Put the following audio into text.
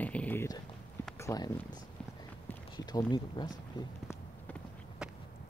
Cleanse. She told me the recipe.